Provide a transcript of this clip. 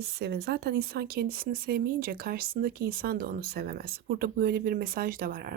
Sevin. Zaten insan kendisini sevmeyince karşısındaki insan da onu sevemez. Burada böyle bir mesaj da var.